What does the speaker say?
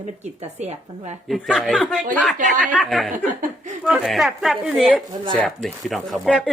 มันกินแต่แสบมันว่า ยายจอย โอ้ยจอย เออ แซ่บแซ่บอีหลี แซ่บนี่พี่น้องข้าวเมา แซ่บ.